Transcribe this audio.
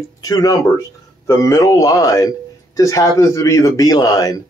Two numbers. The middle line just happens to be the B line.